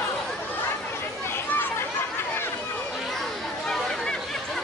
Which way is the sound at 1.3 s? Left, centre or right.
Left.